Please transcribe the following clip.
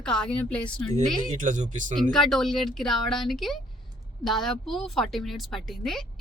ఆగిన ప్లేస్ నుండి ఇట్లా చూపిస్తుంది. ఇంకా టోల్ గేట్ కి రావడానికి దాదాపు 40 మినిట్స్ పట్టింది.